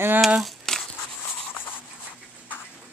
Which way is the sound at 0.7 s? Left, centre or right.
Centre.